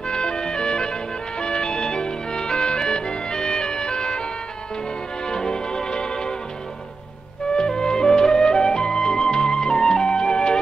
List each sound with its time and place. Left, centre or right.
0.1 s music: left
5.3 s music: left
7.5 s music: left